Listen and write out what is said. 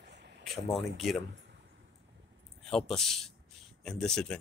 Come on and get them. Help us in this adventure.